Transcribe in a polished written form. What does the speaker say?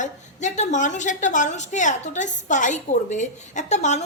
যে একটা মানুষ একটা মানুষকে এতটা স্পাই করবে, একটা মানুষ।